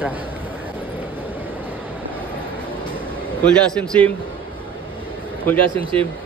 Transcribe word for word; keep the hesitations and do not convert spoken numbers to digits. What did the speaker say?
खुल जा SIM SIM, खुल जा सिम सिम।